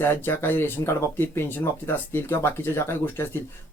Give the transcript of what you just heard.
आहेत, ज्या काही रेशन कार्ड बाबतीत, पेन्शन बाबतीत असतील किंवा बाकीच्या ज्या काही गोष्टी असतील.